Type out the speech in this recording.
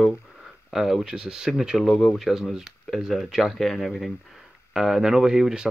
Which is a signature logo, which has on his jacket and everything. And then over here we just have